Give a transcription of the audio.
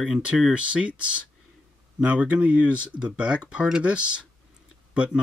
Interior seats. Now we're going to use the back part of this, but